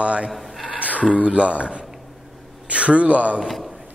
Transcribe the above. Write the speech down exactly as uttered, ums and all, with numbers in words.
True love. True love.